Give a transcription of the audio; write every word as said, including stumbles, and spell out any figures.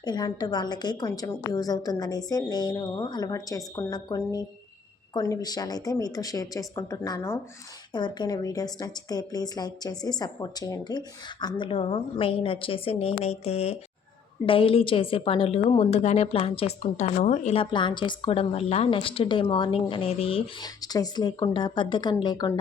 ఇలాంటి వాళ్ళకి కొంచెం యూజ్ అవుతుందనేసి నేను అలవాటు చేసుకున్న కొన్ని కొన్ని విషయాలు అయితే మీతో షేర్ చేసుకుంటున్నాను. ఎవరికైనా వీడియోస్ నచ్చితే ప్లీజ్ లైక్ చేసి సపోర్ట్ చేయండి. అందులో మెయిన్ వచ్చేసి నేనైతే డైలీ చేసే పనులు ముందుగానే ప్లాన్ చేసుకుంటాను. ఇలా ప్లాన్ చేసుకోవడం వల్ల next day morning అనేది స్ట్రెస్ లేకుండా, బద్ధకం లేకుండా.